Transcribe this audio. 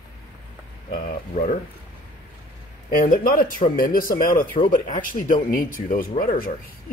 Rudder. And not a tremendous amount of throw, but actually don't need to. Those rudders are